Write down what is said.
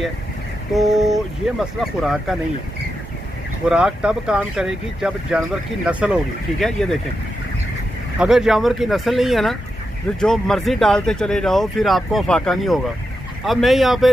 है। तो ये मसला खुराक का नहीं है। खुराक तब काम करेगी जब जानवर की नस्ल होगी, ठीक है। ये देखें, अगर जानवर की नस्ल नहीं है ना तो जो मर्ज़ी डालते चले जाओ, फिर आपको अफाका नहीं होगा। अब मैं यहाँ पे।